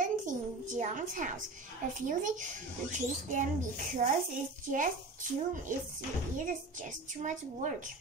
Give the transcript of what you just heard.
In John's house, refusing to chase them because it is just too much work.